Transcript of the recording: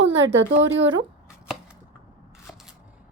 Onları da doğruyorum.